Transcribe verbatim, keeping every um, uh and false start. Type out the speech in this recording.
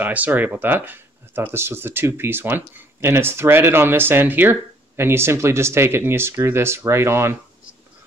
Sorry about that. I thought this was the two-piece one. And it's threaded on this end here, and you simply just take it and you screw this right on.